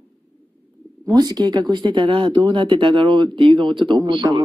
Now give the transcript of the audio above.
もし計画してたらどうなってただろうっていうのをちょっと思ったも。